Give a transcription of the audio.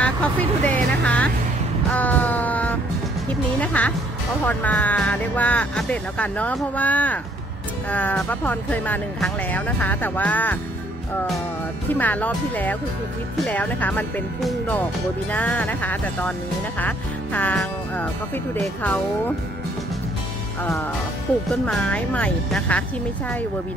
Coffee Today นะคะ คลิปนี้นะคะป้าพรมาเรียกว่าอัปเดตแล้วกันเนาะเพราะว่า ป้าพรเคยมาหนึ่งครั้งแล้วนะคะ แต่ว่าที่มารอบที่แล้วคือคลิปที่แล้วนะคะ มันเป็นทุ่งดอกเวอร์บีน่านะคะ แต่ตอนนี้นะคะทางCoffee Today เขา ปลูกต้นไม้ใหม่นะคะ ที่ไม่ใช่เวอร์บี